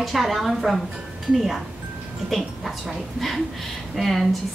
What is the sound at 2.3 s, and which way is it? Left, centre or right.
A woman's voice, centre.